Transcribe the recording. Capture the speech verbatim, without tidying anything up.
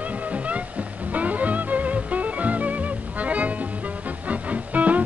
(no speech)